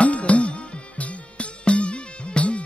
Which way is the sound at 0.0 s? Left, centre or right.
Left.